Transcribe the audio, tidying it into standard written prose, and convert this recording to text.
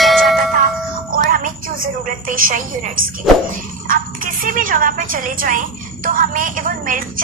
किया जाता था और हमें क्यों ज़रूरत पेश आई यूनिट्स की। आप किसी भी जगह पर चले जाएं तो हमें इवन मिल्क।